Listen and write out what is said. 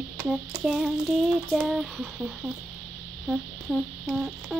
The candy jar.